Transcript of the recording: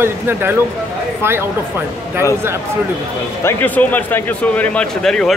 The dialogue 5 out of 5. Dialogues are absolutely good. Well, thank you so much. Thank you so very much. There you heard.